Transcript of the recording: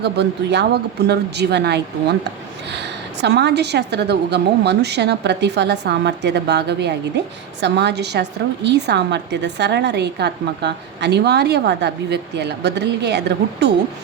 ಬಂತು, ಯಾವಾಗ ಪುನರುಜ್ಜೀವನ ಆಯಿತು ಅಂತ. ಸಮಾಜಶಾಸ್ತ್ರದ ಉಗಮವು ಮನುಷ್ಯನ ಪ್ರತಿಫಲ ಸಾಮರ್ಥ್ಯದ ಭಾಗವೇ ಆಗಿದೆ. ಸಮಾಜಶಾಸ್ತ್ರವು ಈ ಸಾಮರ್ಥ್ಯದ ಸರಳ ರೇಖಾತ್ಮಕ ಅನಿವಾರ್ಯವಾದ ಅಭಿವ್ಯಕ್ತಿಯಲ್ಲ, ಬದಲಿಗೆ ಅದರ ಹುಟ್ಟು.